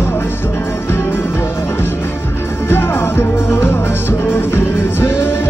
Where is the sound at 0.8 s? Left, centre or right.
Left.